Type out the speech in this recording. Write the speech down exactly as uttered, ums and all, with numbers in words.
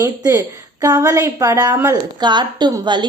நினைத்து கவலைப்படாமல் காட்டும் வழி.